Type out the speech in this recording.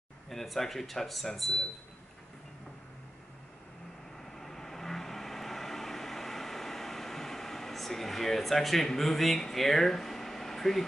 And it's actually touch sensitive. So you can hear it's actually moving air pretty